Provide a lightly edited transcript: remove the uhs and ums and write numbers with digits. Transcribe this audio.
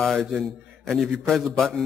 And if you press the button,